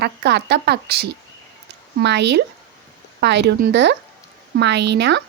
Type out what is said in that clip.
പറക്കാത്ത പക്ഷി? മയിൽ, പരുന്ത്, മൈന.